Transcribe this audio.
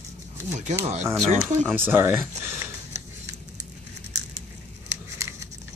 Oh my god. I know. Seriously? I'm sorry.